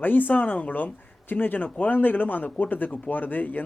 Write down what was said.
வயசானவங்களும் சின்ன சின்ன குழந்தைகளும் அந்த கூட்டத்துக்கு போகிறது.